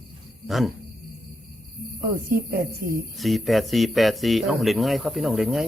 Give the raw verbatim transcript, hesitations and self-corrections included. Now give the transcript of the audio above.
นั่น เออสี่แปดสี่ สี่แปดสี่แปดสี่เอ้าเล่นง่ายครับพี่น้องเล่นง่าย